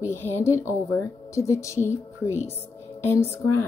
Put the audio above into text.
Be handed over to the chief priests and scribes.